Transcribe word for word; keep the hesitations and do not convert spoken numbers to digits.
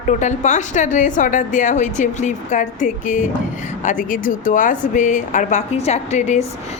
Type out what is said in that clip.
Total পাঁচটা dress order দেওয়া হয়েছে ফ্লিপকার্ট থেকে। আজকে জুতো আসবে, আর বাকি চারটে ড্রেস।